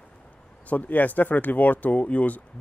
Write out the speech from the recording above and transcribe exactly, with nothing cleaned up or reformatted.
So yes, definitely worth to use.